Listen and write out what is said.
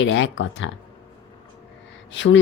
এক কথা। শুনলে।